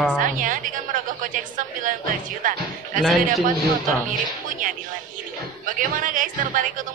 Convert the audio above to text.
Misalnya dengan merogoh kocek 19 juta, kalian sudah dapat motor mirip punya Dilan ini. Bagaimana guys, tertarik untuk